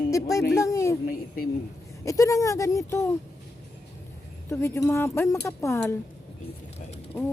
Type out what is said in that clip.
55 lang eh. Huwag na yung itim. Ito na nga ganito. Ito medyo mahaba. Ay, makapal. 25.